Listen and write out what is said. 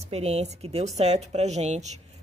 Experiência que deu certo pra gente.